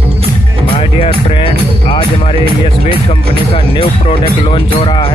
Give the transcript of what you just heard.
My dear friend, आज हमारे यशवेज company का new product launch हो रहा है।